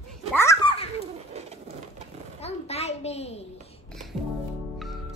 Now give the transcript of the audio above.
Don't bite me.